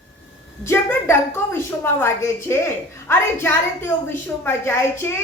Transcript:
જેમનો ડંકો વિશ્વમાં વાગે છે. અરે, જ્યારે તેઓ વિશ્વમાં જાય છે.